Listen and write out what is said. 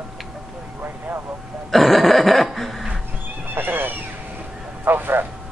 Oh crap.